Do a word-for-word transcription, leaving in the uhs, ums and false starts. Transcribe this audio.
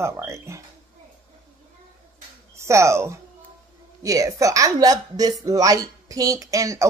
All right. So, yeah. So I love this light pink. And